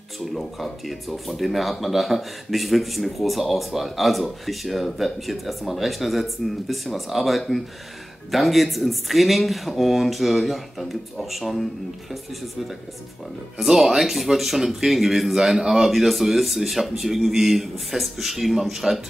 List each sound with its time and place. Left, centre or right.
0.2 s speech: centre
13.6 s speech: centre